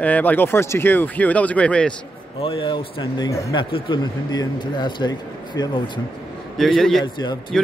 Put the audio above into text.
I'll go first to Hugh. Hugh, that was a great race. Oh yeah, outstanding. Matt has done it in the end to last leg. Fear about him. You